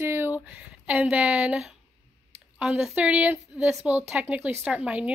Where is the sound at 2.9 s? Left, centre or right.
Right.